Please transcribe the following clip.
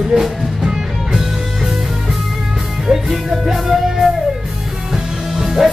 Et vive le Père Noël!